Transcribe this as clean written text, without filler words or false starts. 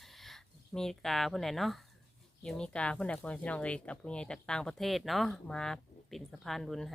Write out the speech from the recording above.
มีกาผู้ไหนเนาะ อยู่มีกาผู้ไหนพ่อแม่พี่น้องเอ้ยกับผู้ใหญ่จากต่างประเทศเนาะมาเป็นสะพานบุญ